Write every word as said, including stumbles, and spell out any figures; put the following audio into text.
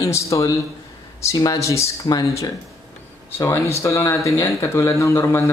Install si Magisk Manager. So, uninstall lang natin yan katulad ng normal na